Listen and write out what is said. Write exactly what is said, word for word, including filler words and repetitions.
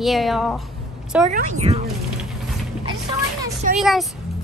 Yeah, y'all. So we're going out. I just want to show you guys.